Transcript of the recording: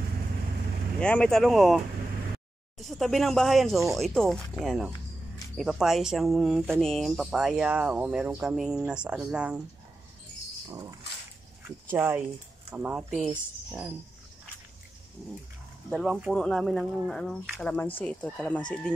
Yan, may talong oh. Ito sa tabi ng bahay yan. So, ito. Ayan oh. May papaya siyang tanim, papaya. O, meron kaming nasa ano lang. Oh, pichay, kamatis. Yan. Dalawang puno namin ng ano, kalamansi. Ito, kalamansi din.